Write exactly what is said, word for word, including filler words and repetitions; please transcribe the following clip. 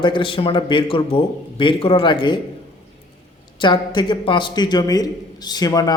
দাগের সীমানা বের করব। বের করার আগে চার থেকে পাঁচটি জমির সীমানা।